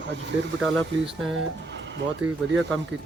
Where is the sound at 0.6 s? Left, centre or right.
Centre.